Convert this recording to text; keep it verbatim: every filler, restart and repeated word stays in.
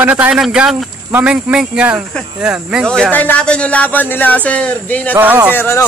Na tayo ng gang, mamengk-mengk gang. Yan, meng gang. So, hintayin natin yung laban nila Sir Jane at Oo. Sir ano.